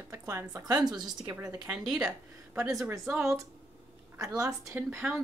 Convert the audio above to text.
The cleanse. The cleanse was just to get rid of the candida. But as a result, I lost 10 pounds.